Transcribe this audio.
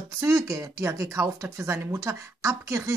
Züge, die er gekauft hat für seine Mutter, abgerissen.